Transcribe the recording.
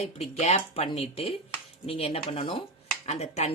இப்படி கேப் பண்ணிட்டு நீங்கள் என்ன பண்ணணும், அந்த தண்ணி.